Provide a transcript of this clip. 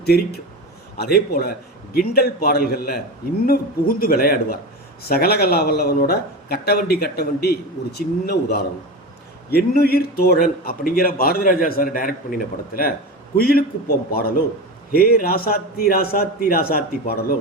தெரிக்கும். அதே போல் கிண்டல் பாடல்களில் இன்னும் புகுந்து விளையாடுவார். சகலகலா வல்லவனோட கட்டவண்டி கட்டவண்டி ஒரு சின்ன உதாரணம். என்னுயிர் தோழன் அப்படிங்கிற பாரதிராஜா சார் டைரக்ட் பண்ணின படத்தில் குயிலுக்குப்பம் பாடலும், ஹே ராசாத்தி ராசாத்தி ராசாத்தி பாடலும்.